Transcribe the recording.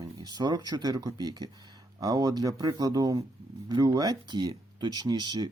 І 44 копійки. А от для прикладу Bluetti, точніше.